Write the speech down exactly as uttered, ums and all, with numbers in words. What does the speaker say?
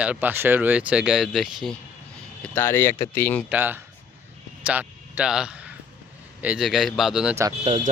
আর পাশে রয়েছে গায়ে দেখি তারই একটা তিনটা চারটা, এই যে গায়ে বাঁধনে চারটা।